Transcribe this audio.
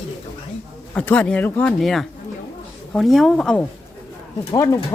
เอาทั่วนี่นะลุงพรนี่นะ ข้าวเหนียวเอา ลุงพรลุง